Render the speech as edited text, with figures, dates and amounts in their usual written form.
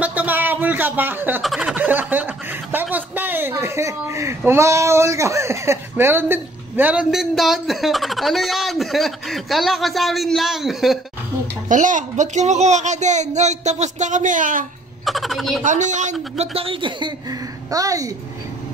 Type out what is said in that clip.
Ba't tumahabol ka pa? Tapos na eh. Umahabol ka. Meron din doon. Ano yan? Kala ko sa amin lang. Hala, ba't kumukuha ka din? Oy, tapos na kami ah. Ano yan? Ba't nakiki... Ay!